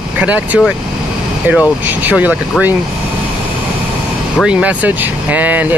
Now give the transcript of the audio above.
Connect to it. It'll show you like a green message, and